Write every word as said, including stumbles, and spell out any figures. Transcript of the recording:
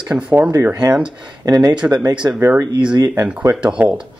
Conform to your hand in a nature that makes it very easy and quick to hold.